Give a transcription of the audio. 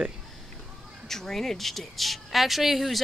Drainage ditch. Actually, who's